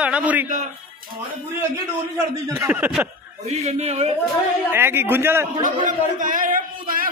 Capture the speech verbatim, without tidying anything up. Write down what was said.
ना पूरी। हवा ते पूरी लगी, डोर नहीं छड़दी जनता। बड़ी गन्ने ओए। ए की गुंजल। भूत आया, ये भूत आया।